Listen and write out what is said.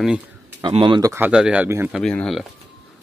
नहीं, अम्मा मन तो खा डारे यार बिहन बिहन हला।